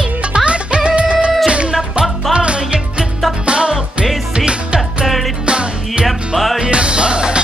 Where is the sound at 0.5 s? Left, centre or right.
Right.